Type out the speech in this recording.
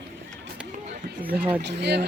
Згаджує.